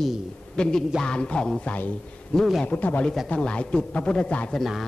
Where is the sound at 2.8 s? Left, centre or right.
Left.